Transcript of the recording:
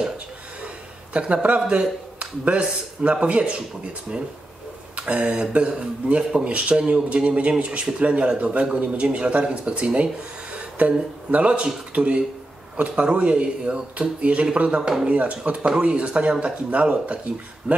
Tak naprawdę na powietrzu powiedzmy, nie w pomieszczeniu, gdzie nie będziemy mieć oświetlenia LEDowego, nie będziemy mieć latarki inspekcyjnej, ten nalocik, który odparuje, jeżeli produkt nam inaczej, odparuje i zostanie nam taki nalot, taki